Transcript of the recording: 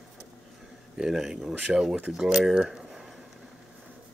It ain't gonna show with the glare.